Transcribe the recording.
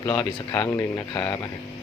รอบอีกสักครั้งหนึ่งนะครับ